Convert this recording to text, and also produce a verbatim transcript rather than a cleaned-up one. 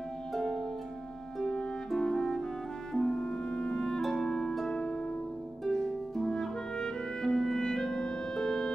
(no speech)